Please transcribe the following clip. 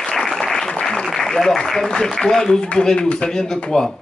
Et alors, ça veut dire quoi, Lou Sburellu? Ça vient de quoi?